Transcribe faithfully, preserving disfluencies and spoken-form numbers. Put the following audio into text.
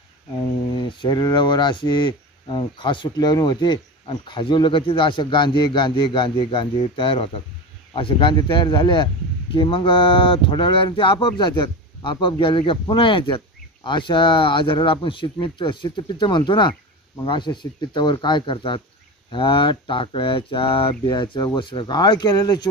आणि शरीरावर अशी अं, खाज सुटल्यावानी होते आणि खाजवलं का तिथं असे गांधे गांधे गांधे गांधे तयार होतात. असे गांधे तयार झाल्या की मग अं, थोड्या वेळाने ते आपोआप जातात. आपोआप गेले की पुन्हा येतात. अशा आजाराला आपण शीतमित्त शीतपित्त म्हणतो ना. मग अशा शीतपित्तावर काय करतात, ह्या टाकळ्याच्या बियाचं वस्त्रगाळ केलेलं.